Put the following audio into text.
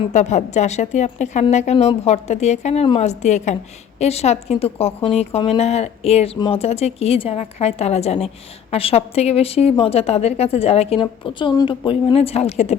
পান্তা ভাত যার সাথে আপনি খান না কেন, ভর্তা দিয়ে খান আর মাছ দিয়ে খান, এর স্বাদ কিন্তু কখনোই কমে না। আর এর মজা যে কি যারা খায় তারা জানে। আর সব থেকে বেশি মজা তাদের কাছে যারা কিনা প্রচণ্ড পরিমাণে ঝাল খেতে।